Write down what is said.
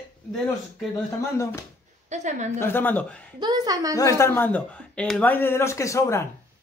De los que... ¿Dónde está el mando? ¿Dónde está el mando? ¿Dónde está el mando? ¿Dónde está el mando? ¿Dónde está el mando? El baile de los que sobran.